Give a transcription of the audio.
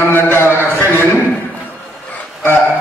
Am na daara ak feneen. Ah.